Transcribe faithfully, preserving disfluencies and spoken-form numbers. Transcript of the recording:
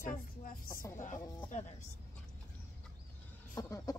Has less uh, feathers.